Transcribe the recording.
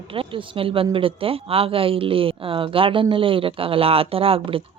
Smell ಬಂದ್ಬಿಡುತ್ತೆ. ಆಗ ಇಲ್ಲಿ ಗಾರ್ಡನ್ನಲ್ಲೇ ಇರೋಕ್ಕಾಗಲ್ಲ, ಆ ಥರ ಆಗ್ಬಿಡುತ್ತೆ.